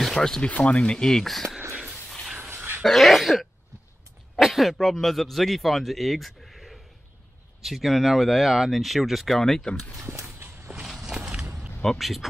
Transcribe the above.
Supposed to be finding the eggs. Problem is, if Ziggy finds the eggs, she's going to know where they are, and then she'll just go and eat them. Oh, she's